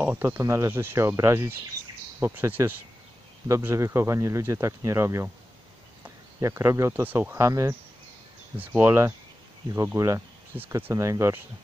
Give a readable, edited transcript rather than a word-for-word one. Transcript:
O to to należy się obrazić, bo przecież dobrze wychowani ludzie tak nie robią. Jak robią, to są chamy, złole i w ogóle wszystko co najgorsze.